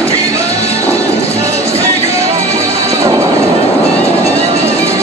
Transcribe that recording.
(no speech)